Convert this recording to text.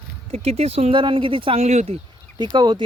ती किती सुंदर आणि किती चांगली होती, टिकाऊ होती.